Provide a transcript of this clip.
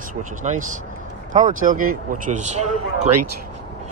Which is nice. Power tailgate, which is great.